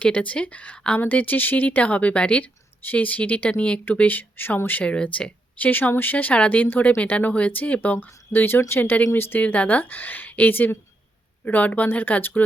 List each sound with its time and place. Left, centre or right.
0.0 s speech: left
4.8 s speech: left
9.4 s speech: left